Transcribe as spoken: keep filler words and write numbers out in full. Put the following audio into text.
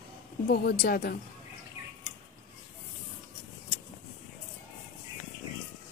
बहुत ज़्यादा।